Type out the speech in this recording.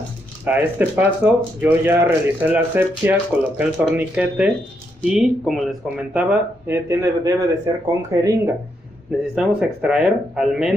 A este paso yo ya realicé la asepsia, coloqué el torniquete y, como les comentaba, debe de ser con jeringa. Necesitamos extraer al menos